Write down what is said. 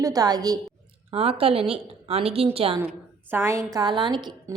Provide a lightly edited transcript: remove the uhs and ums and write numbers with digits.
తాగి ఆకలిని అణిగించాను. సాయంకాలానికి.